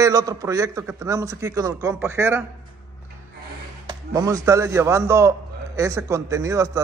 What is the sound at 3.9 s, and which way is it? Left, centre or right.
A man's voice, centre.